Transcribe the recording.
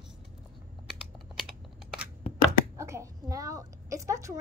Okay, now it's about to